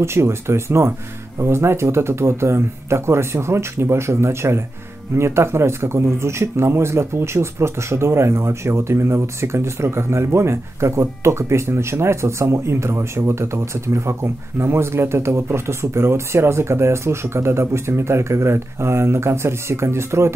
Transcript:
Получилось, то есть, но, вы знаете, вот этот вот такой рассинхрончик небольшой в начале, мне так нравится, как он звучит, на мой взгляд, получилось просто шедеврально вообще, вот именно вот Seek and Destroy, как на альбоме, как вот только песня начинается, вот само интро вообще, вот это вот с этим рифаком, на мой взгляд, это вот просто супер. И вот все разы, когда я слышу, когда, допустим, Металлика играет на концерте Seek and Destroy,